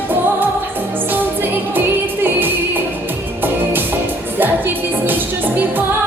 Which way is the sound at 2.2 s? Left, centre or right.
Right.